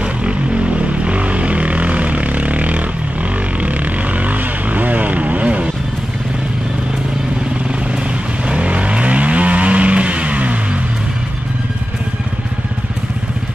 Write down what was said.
(no speech)